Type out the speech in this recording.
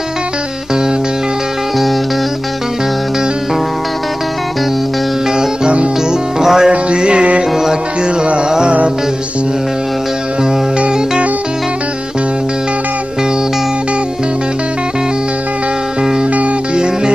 Datang tupai di laki besar. Ini.